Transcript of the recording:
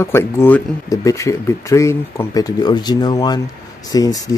Quite good. The battery a bit drained compared to the original one, since